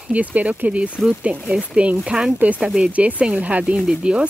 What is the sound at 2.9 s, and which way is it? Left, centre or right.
Speech, right.